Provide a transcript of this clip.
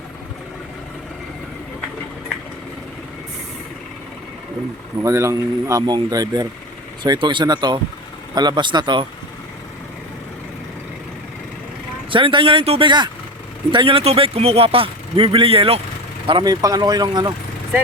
Yun, yung kanilang among driver. So itong isa na to, palabas na to. Sir, hintayin nyo lang yung tubig ha. Hintayin nyo lang tubig, kumukuha pa. Bumibili yelo. Para may pang ano kayo ng ano.